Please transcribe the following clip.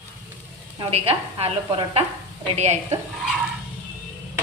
ನೋಡಿ, ಈಗ ಆಲೂ ಪರೋಟ ರೆಡಿ ಆಯಿತು.